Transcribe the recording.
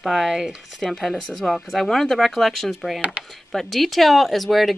by Stampendous as well, because I wanted the Recollections brand. But detail is where to